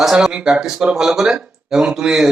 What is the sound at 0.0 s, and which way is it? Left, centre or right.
Speech, centre.